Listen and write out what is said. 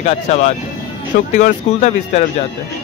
अच्छा बात, शक्तिगढ़ स्कूल था इस तरफ जाते।